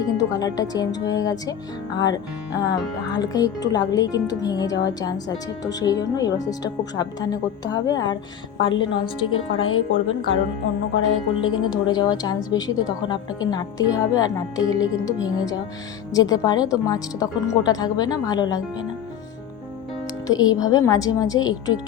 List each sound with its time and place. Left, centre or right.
0.0 s a woman's voice: centre
9.6 s speech: left
11.3 s a woman's voice: centre
20.2 s speech: centre